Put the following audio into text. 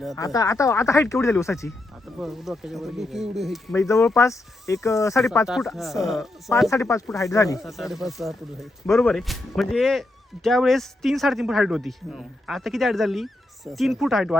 आता आता आता हाईट केवढी झाली ऊसाची? आता बघ, डोक्याच्या वर गेले. एवढी आहे. म्हणजे जवळपास एक 5.5 फूट, 5-5.5 फूट हाईट झाली. 5.5-6 फूट आहे. बरोबर आहे. म्हणजे त्यावेळेस 3-3.5 फूट हाईट होती, आता किती हाईट झाली? 3 फूट हाईट.